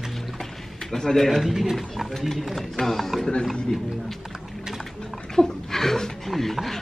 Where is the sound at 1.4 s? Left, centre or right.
Centre.